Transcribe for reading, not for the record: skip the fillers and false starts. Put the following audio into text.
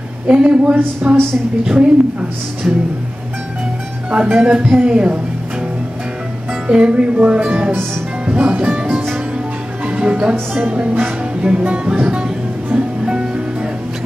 Any words passing between us two are never pale. Every word has blood on it. If you've got siblings, you know what I mean.